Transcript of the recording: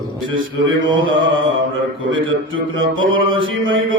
বিশেষ করে মওলা, আমরার কলিজার টুকরা কবরবাসী মাই।